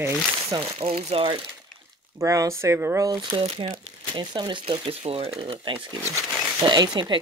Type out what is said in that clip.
Okay, some Ozark brown serving rolls, 12 count. And some of this stuff is for Thanksgiving. The 18 pack.